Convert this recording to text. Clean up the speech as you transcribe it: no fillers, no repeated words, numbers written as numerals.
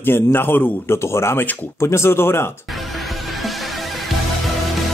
Nahoru do toho rámečku. Pojďme se do toho dát.